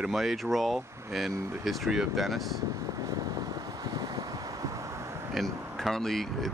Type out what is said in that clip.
A major role in the history of Venice, and currently